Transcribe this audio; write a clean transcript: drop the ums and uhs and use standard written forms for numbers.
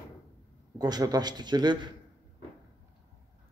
Qoşa daş tikilib.